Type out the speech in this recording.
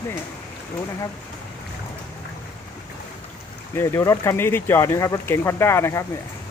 นี่ดูนะครับ นี่ดูรถคันนี้ที่จอดนี่ครับรถเก๋งฮอนด้านะครับเนี่ย